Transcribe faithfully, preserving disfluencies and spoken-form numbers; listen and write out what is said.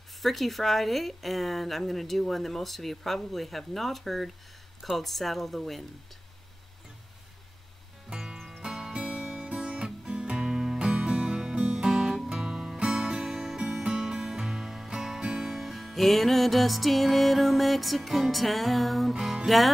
Freaky Friday, and I'm gonna do one that most of you probably have not heard called Saddle the Wind. In a dusty little Mexican town, down